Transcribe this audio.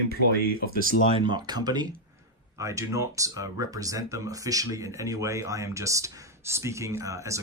Employee of this Lionmark company. I do not represent them officially in any way. I am just speaking as a